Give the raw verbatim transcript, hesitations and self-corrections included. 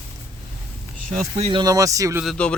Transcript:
Зараз поїдемо на масив, люди добрі.